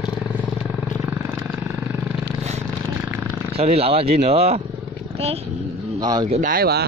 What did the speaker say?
Sao đi lại ba gì nữa? Rồi cái đáy ba.